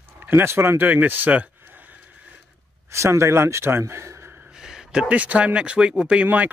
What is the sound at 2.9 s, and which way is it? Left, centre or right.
Speech, right.